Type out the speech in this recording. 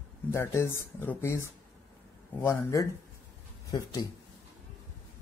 That is rupees 150.